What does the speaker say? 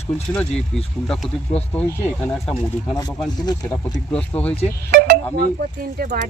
School ছিল, যে স্কুলটা ক্ষতিগ্রস্ত হয়েছে। এখানে একটা মুদিখানা দোকান ছিল, সেটা ক্ষতিগ্রস্ত হয়েছে। আমি তিনটে।